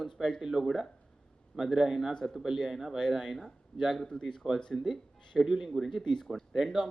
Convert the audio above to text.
మున్సిపాలిటీల్లో కూడా మధుర అయినా, సత్తుపల్లి అయినా, వైరా అయినా జాగ్రత్తలు తీసుకోవాల్సింది షెడ్యూలింగ్ గురించి తీసుకోండి. రెండో.